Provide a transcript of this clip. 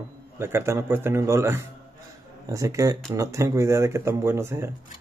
La carta no cuesta ni un dólar. Así que no tengo idea de qué tan bueno sea.